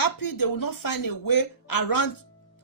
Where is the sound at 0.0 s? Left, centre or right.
Left.